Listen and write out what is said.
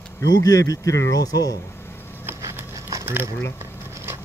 여기에 미끼를 넣어서 볼래 볼래?